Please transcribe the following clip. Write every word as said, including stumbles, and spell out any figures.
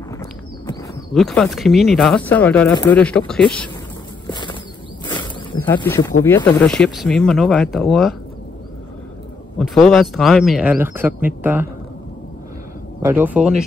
Rückwärts komme ich nicht raus, weil da der blöde Stock ist. Das hatte ich schon probiert, aber da schiebt es mich immer noch weiter an. Und vorwärts traue ich mich ehrlich gesagt nicht da. Weil da vorne ist